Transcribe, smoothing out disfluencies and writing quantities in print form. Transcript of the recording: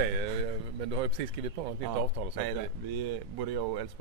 Men du har ju precis skrivit på något nytt avtal. Så nej, att både jag och Elfsborg.